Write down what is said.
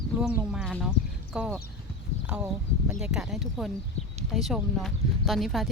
ร่วงลงมาเนาะก็ เอาบรรยากาศให้ทุกคนได้ชมเนาะตอนนี้พระอาทิตย์